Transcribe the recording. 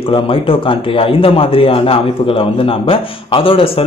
mitochondria இந்த மாதிரியான அமைப்புகளை வந்து நம்ம அதோட செல்